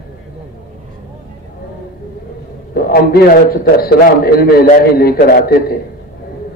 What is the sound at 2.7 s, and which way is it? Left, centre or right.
A man's voice, left.